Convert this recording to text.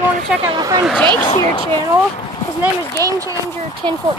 You want to check out my friend Jake's here channel. His name is Game Changer 1014.